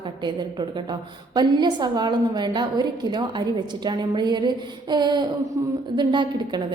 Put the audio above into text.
Cut ചെയ്തിട്ട് കൊടുക്കാം കേട്ടോ. വലിയ സവാളൊന്നും വേണ്ട. 1 കിലോ അരി വെച്ചിട്ടാണ് നമ്മൾ ഈ ഒരു ഇതുണ്ടാക്കിയെടുക്കണത്.